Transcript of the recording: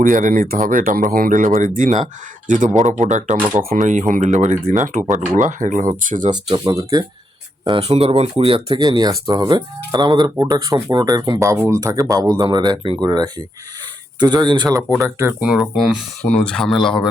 কুরিয়ারে নিতে হবে। এটা আমরা হোম ডেলিভারি দিই না, যেহেতু বড় প্রোডাক্ট আমরা কখনোই হোম ডেলিভারি দিই না। টু পার্টগুলো এগুলো হচ্ছে জাস্ট আপনাদেরকে সুন্দরবন কুরিয়ার থেকে নিয়ে আসতে হবে। আর আমাদের প্রোডাক্ট সম্পূর্ণটা এরকম বাবুল থাকে, বাবুল দিয়ে আমরা র্যাপিং করে রাখি। তো যাক, ইনশাল্লাহ প্রোডাক্টের কোনো রকম কোনো ঝামেলা হবে।